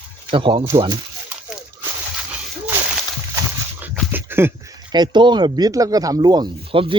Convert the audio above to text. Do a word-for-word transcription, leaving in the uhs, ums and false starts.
เจ้าของสวน ไก่โต้งอะบิดแล้วก็ทำร่วงความจริง